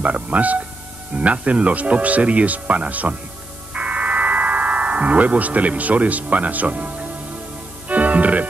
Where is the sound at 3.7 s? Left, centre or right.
Right.